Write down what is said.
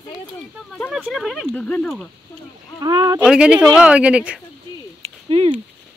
Organic होगा, organic.